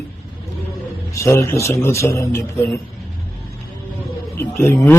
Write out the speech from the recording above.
Sir ఇట్లా సంగతి sir అని చెప్పాను. చెప్తే.